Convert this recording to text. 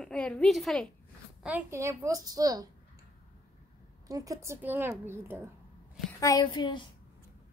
Primeiro vídeo, eu falei: ai, quem é você? Nunca te vi na vida. Aí eu fiz.